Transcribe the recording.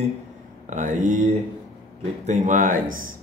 Aí, o que que tem mais?